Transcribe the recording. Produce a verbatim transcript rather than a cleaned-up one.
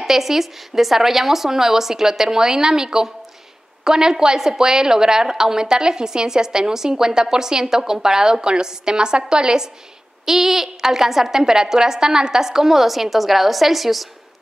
Tesis desarrollamos un nuevo ciclo termodinámico, con el cual se puede lograr aumentar la eficiencia hasta en un cincuenta por ciento comparado con los sistemas actuales y alcanzar temperaturas tan altas como doscientos grados Celsius.